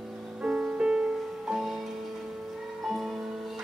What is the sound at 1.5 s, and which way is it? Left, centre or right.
Music, centre.